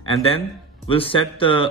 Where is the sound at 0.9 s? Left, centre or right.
Centre.